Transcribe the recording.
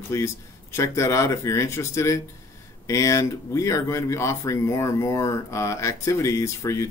Please check that out if you're interested in it. And we are going to be offering more and more activities for you.